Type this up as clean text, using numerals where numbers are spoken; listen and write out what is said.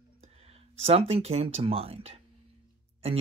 Something came to mind. And